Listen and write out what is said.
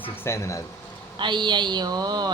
6 అయింది నాది. అయ్యయ్యో.